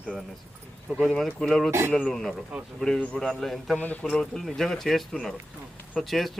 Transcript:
అనేసి. సో కొంతమంది కుల వృత్తులలో ఉన్నారు. ఇప్పుడు అందులో ఎంతమంది కుల వృత్తులు నిజంగా చేస్తున్నారు. సో చేస్తూ.